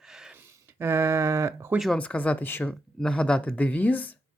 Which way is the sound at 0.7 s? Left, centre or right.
Right.